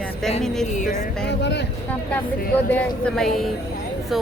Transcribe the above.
10 minutes to spend. Come, come, let's go there sa may.